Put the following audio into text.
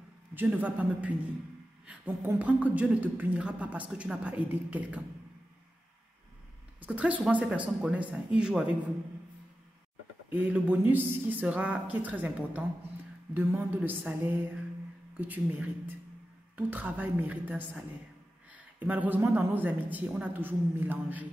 Dieu ne va pas me punir. Donc comprends que Dieu ne te punira pas parce que tu n'as pas aidé quelqu'un. Parce que très souvent, ces personnes connaissent, hein, ils jouent avec vous. Et le bonus qui est très important, demande le salaire que tu mérites. Tout travail mérite un salaire. Et malheureusement, dans nos amitiés, on a toujours mélangé.